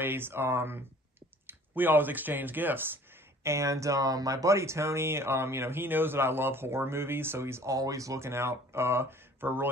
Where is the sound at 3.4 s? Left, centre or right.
Right.